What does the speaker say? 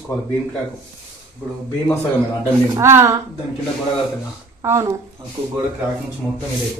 Beam crack ఇప్పుడు beam వస్తుంది madam, అడ్డం బీమ్, దాని కింద గోడ కడతాం. అవును, గోడ క్రాక్ నుంచి మొత్తం ఇది.